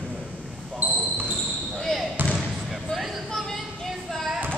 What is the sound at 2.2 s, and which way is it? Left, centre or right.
Basketball bounce, right.